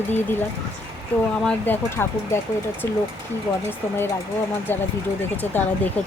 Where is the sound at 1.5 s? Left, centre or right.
Centre.